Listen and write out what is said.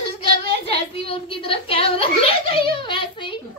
कर रहे हैं, जैसे ही मैं उनकी तरफ कैमरा ले गई हूँ वैसे ही।